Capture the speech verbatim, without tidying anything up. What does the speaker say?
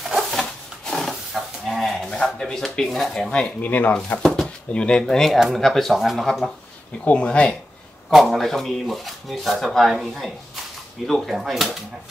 ครับเห็นไหมครับจะมีสปริงนะฮะแถมให้มีแน่นอนครับอยู่ในนี้อันนึงครับเป็นสองอันนะครับเนาะมีคู่มือให้กล้องอะไรก็มีหมดมีสายสะพายมีให้ มีลูกแถมให้หมดนะฮะ